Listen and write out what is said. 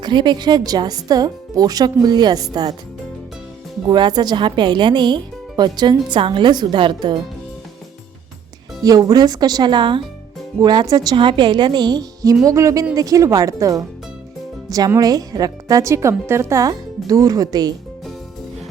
साखरेपेक्षा जास्त पोषक मूल्य असतात. गुळाचा चहा प्यायल्याने पचन चांगलं सुधारतं. एवढंच कशाला, गुळाचा चहा प्यायल्याने हिमोग्लोबिन देखील वाढतं, ज्यामुळे रक्ताची कमतरता दूर होते.